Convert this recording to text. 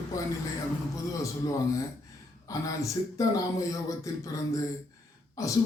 இல்லை அப்படின்னு பொதுவாக சொல்லுவாங்க. ஆனால் சித்த நாம யோகத்தில் பிறந்து அசுப.